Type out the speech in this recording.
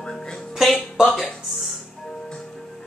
Paint buckets.